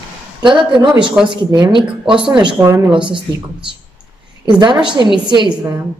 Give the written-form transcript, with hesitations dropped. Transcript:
Gledate novi školski dnevnik Osnovne škole Milosav Stojković. Iz današnje emisije izdvajamo.